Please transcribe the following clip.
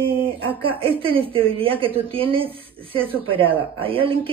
Acá, esta inestabilidad que tú tienes sea superada. Hay alguien que